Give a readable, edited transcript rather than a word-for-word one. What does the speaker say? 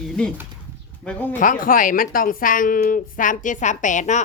นี่ ของข่อยมันต้องสั่ง 37 38 เนาะ